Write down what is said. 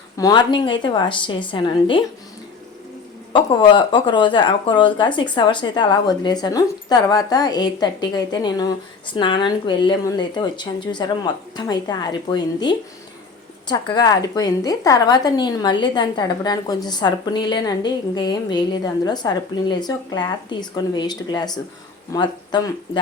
Morning అయితే wash చేశానండి. ఒక రోజు కాదు, 6 అవర్స్ అయితే అలా వదిలేసాను. తర్వాత 8:30కి అయితే నేను స్నానానికి వెళ్ళే ముందు అయితే వచ్చాను. చూసారా, మొత్తం అయితే ఆరిపోయింది, చక్కగా ఆరిపోయింది. తర్వాత నేను మళ్ళీ దాన్ని తడపడానికి కొంచెం సరుపు నీళ్ళేనండి, ఇంకా ఏం వేయలేదు అందులో. సరుపు నీళ్ళు వేసి ఒక క్లాత్ తీసుకొని వేస్ట్ గ్లాసు మొత్తం.